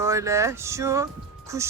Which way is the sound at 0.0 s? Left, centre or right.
Centre.